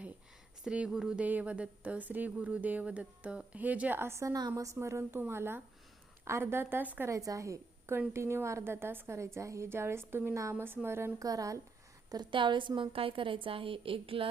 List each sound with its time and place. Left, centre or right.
0.6 s a woman's voice: centre; by 4.4 s right
4.4 s a woman's voice: right
7.1 s a woman's voice: right
11.2 s a woman's voice: right
12.1 s a woman's voice: right